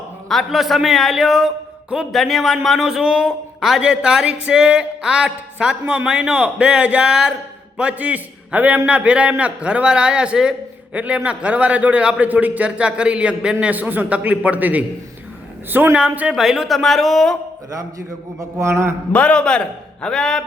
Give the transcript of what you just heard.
આટલો સમય આલ્યો, ખૂબ ધન્યવાદ માનું છું. આજે તારીખ છે 8, સાતમો મહિનો 2025. હવે એમના ભેરા એમના ઘરવાળા આવ્યા છે, એટલે એમના ઘરવાળા જોડે આપણે થોડીક ચર્ચા કરી લઈએ કે બેનને શું શું તકલીફ પડતી હતી. શું નામ છે ભૈલું તમારું? રામજી ગગુ મકવાણા. બરોબર. હવે.